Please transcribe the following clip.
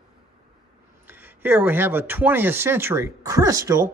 Here we have a 20th century crystal.